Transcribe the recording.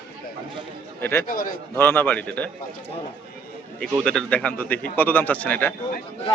এটা ধরানা বাড়ির। এটা এই কবুতরটা দেখান তো দেখি, কত দাম চাচ্ছেন এটা?